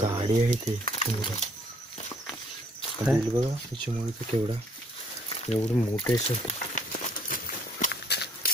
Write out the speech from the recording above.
गाडी आहे ते चिमुरडं. बिल बघा चिमुरडीचं केवढा, एवढं मोठे.